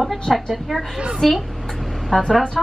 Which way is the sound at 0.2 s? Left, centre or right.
Centre.